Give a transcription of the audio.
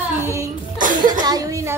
Tayo.